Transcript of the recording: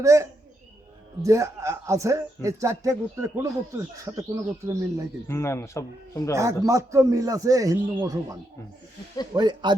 যে আছে এই চারটে গোত্রে কোনো গোত্রের সাথে কোনো গোত্রের মিল নাই কিন্তু। না না, সব তোমরা একমাত্র মিল আছে হিন্দু মুসলমান। ওই।